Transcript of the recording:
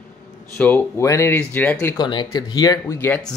So when it is directly connected here, we get